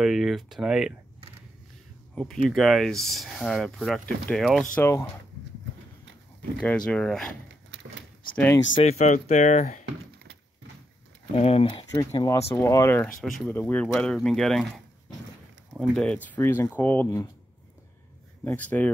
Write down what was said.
You tonight. Hope you guys had a productive day also. Hope you guys are staying safe out there and drinking lots of water, especially with the weird weather we've been getting. One day it's freezing cold and next day you're